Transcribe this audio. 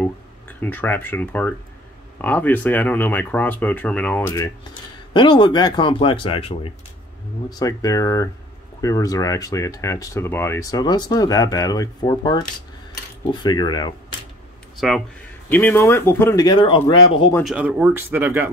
contraption part. Obviously, I don't know my crossbow terminology. They don't look that complex, actually. It looks like their quivers are actually attached to the body, so that's not that bad. Like 4 parts? We'll figure it out. So, give me a moment. We'll put them together. I'll grab a whole bunch of other orcs that I've got.